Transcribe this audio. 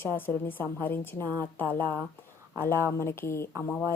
మహిషాసురుని సంహరించిన తల అలా మనకి అమ్మవారి.